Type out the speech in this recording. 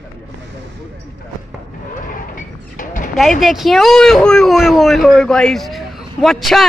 Guys देखिए, ओए होए होए होए होए गाइस वो अच्छा।